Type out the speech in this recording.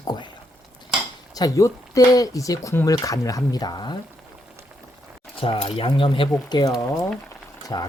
거예요. 자, 요때 이제 국물 간을 합니다. 자, 양념 해볼게요. 자,